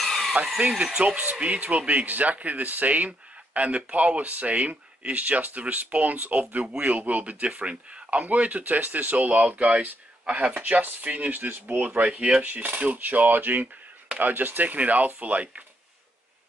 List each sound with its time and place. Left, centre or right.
0.0 s a sound: centre
0.9 s speech: right
10.8 s speech: right